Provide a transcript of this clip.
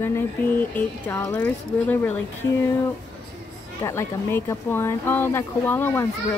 Gonna be $8. Really, really cute. Got like a makeup one. Oh, that koala one's really